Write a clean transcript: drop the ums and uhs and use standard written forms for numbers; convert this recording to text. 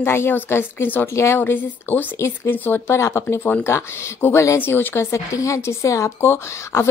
आई है उसका स्क्रीनशॉट लिया है और उस स्क्रीनशॉट पर आप अपने फ़ोन का Google lens use कर सकती हैं, जिससे आपको।